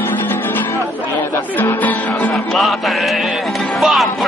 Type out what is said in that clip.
Недостаточно зарплаты вам.